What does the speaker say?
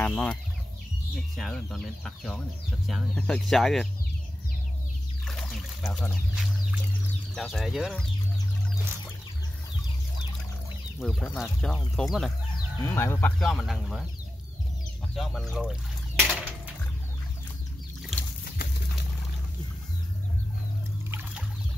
មក នេះចៅមិនទាន់មានប៉ាក់ចងនេះទឹកចៅនេះ ទឹកចៅ ចៅសោះចៅស្រែយើងណា មើលប្រណាចងធំណា ម៉ែមើលប៉ាក់ចងមិនដឹងមើលប៉ាក់ចងមិនលយ។